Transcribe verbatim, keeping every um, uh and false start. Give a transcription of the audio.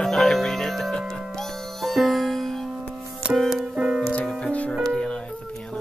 I read it. You can take a picture of he and I at the piano.